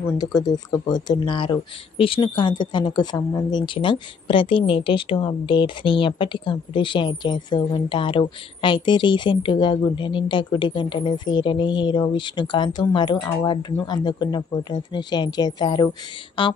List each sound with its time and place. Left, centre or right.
0.2 s speech: centre